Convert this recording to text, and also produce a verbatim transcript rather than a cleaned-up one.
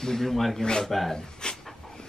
We didn't want to get our bed.